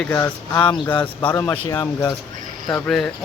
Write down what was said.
গাছ, আম গাছ, 12 মাসি আম গাছ, তারপরে।